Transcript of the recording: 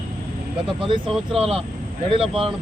గత 10 సంవత్సరాల గడిల పాలన.